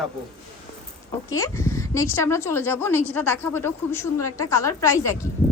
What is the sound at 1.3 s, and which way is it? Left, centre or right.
A woman's voice, centre.